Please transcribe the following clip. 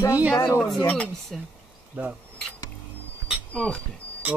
Здоровья. Поцелуемся. Да. Ох ты.